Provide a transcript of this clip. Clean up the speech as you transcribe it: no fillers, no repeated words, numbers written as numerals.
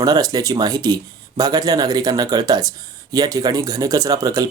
होणार असल्याची माहिती भागातल्या नागरिकांना कळताच या ठिकाणी घनकचरा प्रकल्प.